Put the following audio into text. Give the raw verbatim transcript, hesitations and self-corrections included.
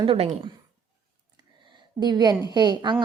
തുടങ്ങി. ദിവ്യൻ: ഹേ, അങ്ങ്.